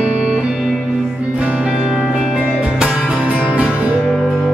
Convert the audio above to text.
(no speech)